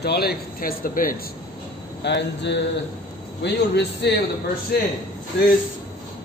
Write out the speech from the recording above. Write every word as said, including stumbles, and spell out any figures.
Hydraulic test bench. And uh, when you receive the machine, this.